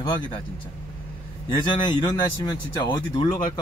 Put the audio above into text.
대박이다 진짜. 예전에 이런 날씨면 진짜 어디 놀러 갈까.